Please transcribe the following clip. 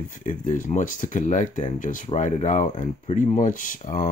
If there's much to collect, and just ride it out and pretty much.